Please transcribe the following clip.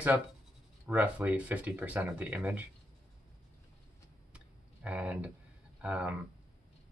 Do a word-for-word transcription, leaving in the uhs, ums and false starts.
Up roughly fifty percent of the image. And um,